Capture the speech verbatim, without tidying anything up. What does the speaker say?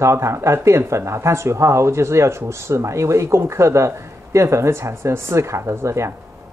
萄糖呃淀粉啊，碳水化合物就是要除四嘛，因为一公克的淀粉会产生四卡的热量。